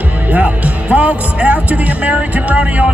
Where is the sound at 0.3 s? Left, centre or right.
Right.